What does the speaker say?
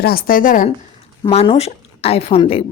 রাস্তায় দাঁড়ান, মানুষ আইফোন দেখবে।